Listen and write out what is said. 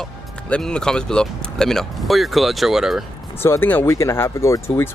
Let me know in the comments below. Let me know. Or your clutch or whatever. So I think a week and a half ago or 2 weeks,